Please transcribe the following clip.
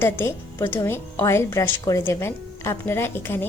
তাতে প্রথমে oil brush করে দেবেন। আপনারা এখানে।